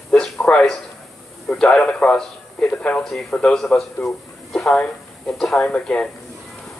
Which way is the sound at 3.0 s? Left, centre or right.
Centre.